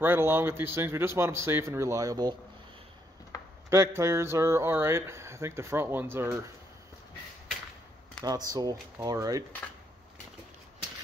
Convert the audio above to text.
Right along with these things. We just want them safe and reliable. Back tires are all right. I think the front ones are not so all right.